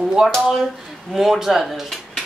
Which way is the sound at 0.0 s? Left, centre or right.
Centre.